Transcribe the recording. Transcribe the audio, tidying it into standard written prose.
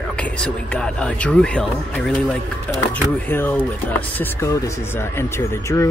Okay, so we got Dru Hill. I really like Dru Hill with Sisqo. This is Enter the Dru.